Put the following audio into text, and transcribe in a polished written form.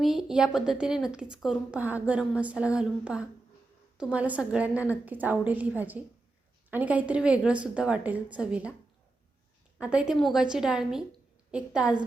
तुम्ही या पद्धतीने नक्कीच करून पहा, गरम मसाला घालून पहा, तुम्हाला सगळ्यांना नक्कीच आवडेल ही भाजी आणि काहीतरी वेगळंसुद्धा वाटेल चवीला. आता इथे मुगाची डाळ मी एक तास.